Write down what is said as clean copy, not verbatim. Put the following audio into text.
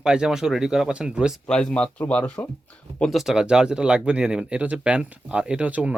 পায়জামা সহ রেডি করা পাচ্ছেন ড্রেস, প্রাইস মাত্র 1250 টাকা। যার যেটা লাগবে নিয়ে নেবেন। এটা হচ্ছে প্যান্ট আর এটা হচ্ছে ওড়না।